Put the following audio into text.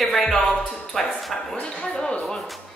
It rained all twice, probably. Was it twice? Oh, it was once.